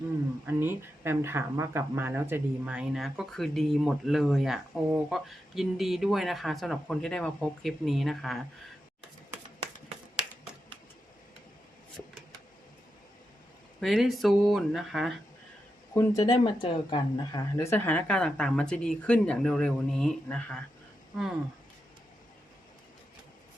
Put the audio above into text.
อันนี้แบมถามว่ากลับมาแล้วจะดีไหมนะ ก็คือดีหมดเลยอะ่ะ โอ้ก็ยินดีด้วยนะคะสำหรับคนที่ได้มาพบคลิปนี้นะคะ Very soon นะคะ คุณจะได้มาเจอกันนะคะ หรือสถานการณ์ต่างๆ มันจะดีขึ้นอย่างเร็วๆนี้นะคะ